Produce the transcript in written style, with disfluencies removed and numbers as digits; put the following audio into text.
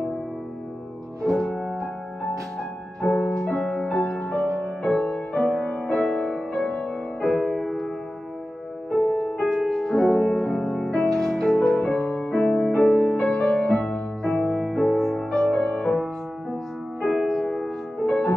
(no speech)